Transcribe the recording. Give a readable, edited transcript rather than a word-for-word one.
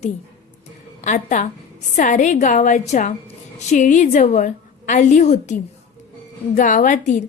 आता सारे गावाच्या शेळीजवळ आली होती. गावातील.